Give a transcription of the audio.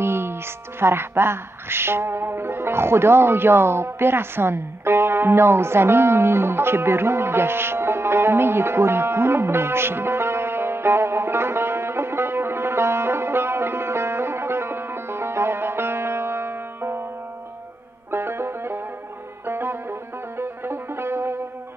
است فرح بخش، خدایا برسان نازنینی که به رویش می گلگون نوشیم.